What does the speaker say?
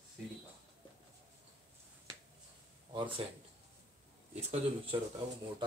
Silica और sand, इसका जो मिक्सचर होता है वो मोर्टार।